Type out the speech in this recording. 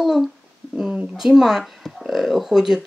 Дима ходит.